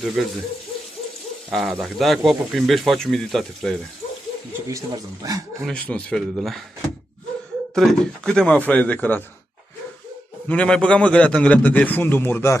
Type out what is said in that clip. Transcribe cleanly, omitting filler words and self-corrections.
Verze. A, dacă dai cu apă prin beci, faci umiditate, fraiere. Nici că ești varză după aia. Pune și tu un sfert de la. 3. Câte mai au, fraiere, de cărat? Nu le mai băga, mă, găleată în găleată, că e fundul murdar.